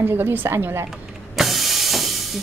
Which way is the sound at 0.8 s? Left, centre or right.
Centre.